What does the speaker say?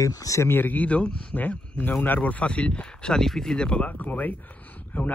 Semi-erguido, ¿eh? No es un árbol fácil, o sea, difícil de podar, como veis. Es un